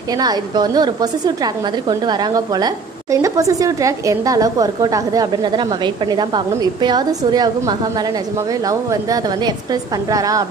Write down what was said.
ஏன்னா இப்போ வந்து ஒரு பொசசிவ் ட்ராக் மாதிரி கொண்டு வராங்க போல. இந்த பொசசிவ் ட்ராக் எந்த அளவுக்கு ஒர்க் அவுட் ஆகுது அப்படின்றத நம்ம வெயிட் பண்ணி தான் பார்க்கணும். இப்போயாவது சூர்யாவுக்கும் மகா மேலே நிஜமாவே லவ் வந்து அதை வந்து எக்ஸ்பிரஸ் பண்ணுறாரா?